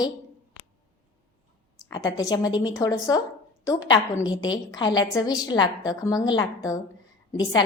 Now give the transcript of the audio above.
आता त्याच्यामध्ये मी थोडंसं तूप टाकून घेते. खायला चविष्ट लागतं, खमंग लागतं, दिसायला.